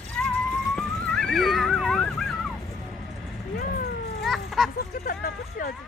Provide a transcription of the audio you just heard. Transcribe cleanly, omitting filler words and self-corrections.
이야, 무섭게 탄다, 코치야.